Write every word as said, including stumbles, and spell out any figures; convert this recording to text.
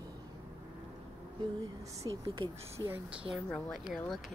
We'll see if we can see on camera what you're looking.